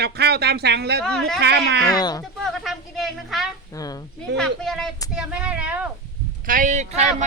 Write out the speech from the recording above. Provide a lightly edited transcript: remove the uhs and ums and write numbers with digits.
กับข้าวตามสั่งแล้วลูกค้ามา ยูทูบเบอร์ก็ทำกินเองนะคะ มีผักมีอะไรเตรียมไว้ให้แล้ว ใครใครมา